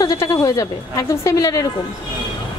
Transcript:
হাজার টাকা হয়ে যাবে, একদম সিমিলার এরকম।